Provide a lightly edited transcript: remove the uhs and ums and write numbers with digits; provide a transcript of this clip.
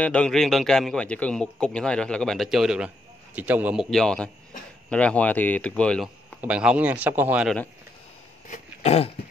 Đơn riêng đơn cam các bạn chỉ cần một cục như thế này rồi là các bạn đã chơi được rồi. Chỉ trồng vào một giò thôi, nó ra hoa thì tuyệt vời luôn. Các bạn hóng nha, sắp có hoa rồi đó.